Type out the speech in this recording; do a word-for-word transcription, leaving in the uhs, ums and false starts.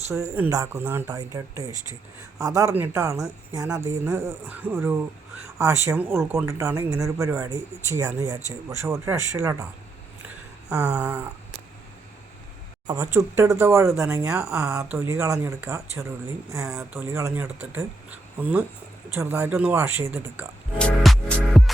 ഉണ്ടാക്കുന്നത് കേട്ടോ അതിന്റെ ടേസ്റ്റ്. അതറിഞ്ഞിട്ടാണ് ഞാൻ അതിൽ നിന്ന് ഒരു ആശയം ഉൾക്കൊണ്ടിട്ടാണ് ഇങ്ങനൊരു പരിപാടി ചെയ്യാമെന്ന് വിചാരിച്ചത്. പക്ഷെ ഒരു രക്ഷയില്ല കേട്ടോ. അപ്പോൾ ചുട്ടെടുത്ത വഴുതനങ്ങ തൊലി കളഞ്ഞെടുക്കുക. ചെറുള്ളി തൊലി കളഞ്ഞെടുത്തിട്ട് ഒന്ന് ചെറുതായിട്ടൊന്ന് വാഷ് ചെയ്തെടുക്കുക.